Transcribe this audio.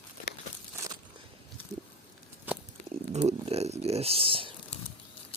ভূতরাজ গাছ।